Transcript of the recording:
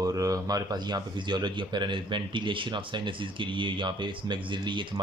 और हमारे पास यहाँ पे physiology of ventilation of sinuses के लिए यहाँ पे मैक्सिलरी।